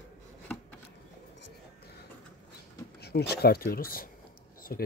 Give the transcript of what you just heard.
Şunu çıkartıyoruz.